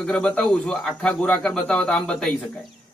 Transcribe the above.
બતાવું છું, આખા ગોળાકાર બતાવો તો આમ બતાવી શકાય.